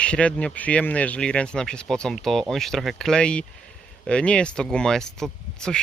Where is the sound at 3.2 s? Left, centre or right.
Left.